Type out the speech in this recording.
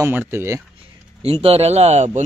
ಮಾಡ್ತೀವಿ. ಇಂಥವರೆಲ್ಲ ಬಂದು.